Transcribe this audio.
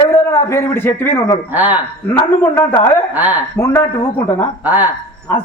ఎవరైనా నా పేరు వీడి చెట్టు మీద ఉన్నాడు. నన్ను ముండంట, ముండంటే ఊకుంటానా?